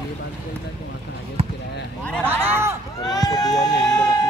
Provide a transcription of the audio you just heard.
ये बात बोलता है कि वहाँ से आगे किराया है। और वहाँ से दिया नहीं हम लोग।